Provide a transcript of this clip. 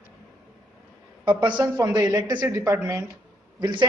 A person from the electricity department will send.